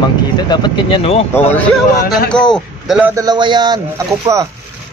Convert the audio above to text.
Mangkita, dapat ganyan, no? Oh, hawakan ko. Dalawa-dalawa yan. Ako pa.